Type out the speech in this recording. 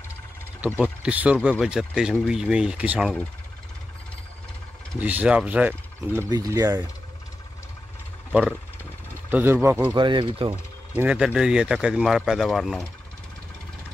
तो 3200 रुपये बच जाते इसमें बीज में ही किसान को, जिस हिसाब से मतलब बीज लिया है। पर तजुर्बा कोई करे अभी तो इन्हें तो डर ही था कभी हमारा पैदावार ना हो।